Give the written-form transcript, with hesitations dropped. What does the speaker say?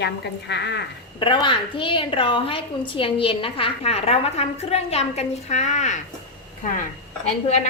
ยำกันค่ะ ระหว่างที่รอให้กุนเชียงเย็นนะคะค่ะ เรามาทำเครื่องยำกันค่ะ ค่ะเพื่อนๆ